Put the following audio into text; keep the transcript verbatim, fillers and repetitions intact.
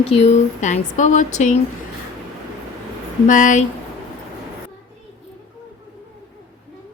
You, thanks for வாட்சிங். Bye.